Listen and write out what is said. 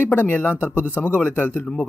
புகைப்படம் எல்லாம் தற்போது சமூக வலைதளத்தில் ரொம்ப